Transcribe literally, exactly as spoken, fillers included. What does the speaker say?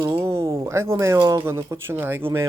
아이고 매워. 그는 고추는 아이고 매워.